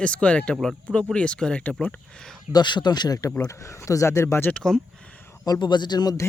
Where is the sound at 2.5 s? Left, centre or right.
Right.